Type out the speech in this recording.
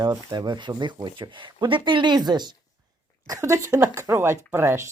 От тебе все не хочу. Куди ти лізеш? Куди ти на кровать преш?